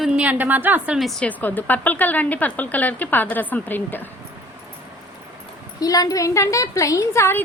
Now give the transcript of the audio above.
ఉంది అంటే మాత్రం అస్సలు మిస్ చేసుకోవద్దు. పర్పుల్ కలర్ అండి, పర్పుల్ కలర్కి పాదరసం ప్రింట్. ఇలాంటివి ఏంటంటే ప్లెయిన్ శారీ.